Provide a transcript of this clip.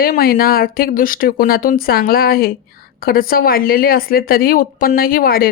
महिना आर्थिक दृष्टिकोनातून चांगला आहे. खर्च वाढलेले असले तरीही उत्पन्नही वाढेल.